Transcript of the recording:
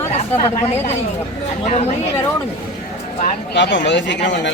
கஷ்டப்பட்டு கொண்டே தெரியும். ஒரு மொழி வரணும். பாப்போம், வெகு சீக்கிரம்.